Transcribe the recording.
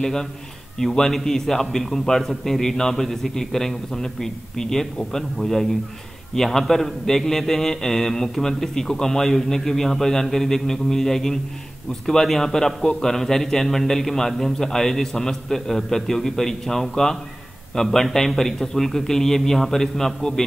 मिलेगा। युवा नीति, इसे आप बिल्कुल पढ़ सकते हैं। रीड now पर जैसे क्लिक करेंगे तो सामने PDF open हो जाएगी। यहाँ पर देख लेते हैं मुख्यमंत्री सीखो कमाओ योजना की भी यहाँ पर जानकारी देखने को मिल जाएगी। उसके बाद यहाँ पर आपको कर्मचारी चयन मंडल के माध्यम से आयोजित समस्त प्रतियोगी परीक्षाओं का वन टाइम परीक्षा शुल्क के लिए भी यहाँ पर इसमें आपको।